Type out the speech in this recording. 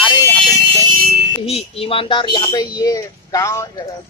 यहाँ पे मिल गए ही ईमानदार यहाँ पे ये गांव।